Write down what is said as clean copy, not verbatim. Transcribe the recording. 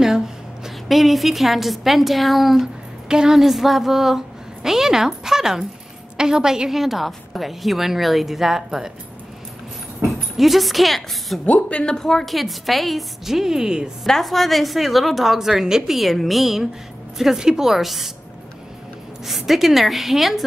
Maybe if you can, just bend down, get on his level, and pet him. And he'll bite your hand off. Okay, he wouldn't really do that, but you just can't swoop in the poor kid's face. Jeez. That's why they say little dogs are nippy and mean. It's because people are sticking their hands